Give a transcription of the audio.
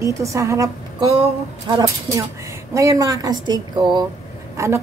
Dito sa harap ko, harap nyo. Ngayon mga kastig ko, ano.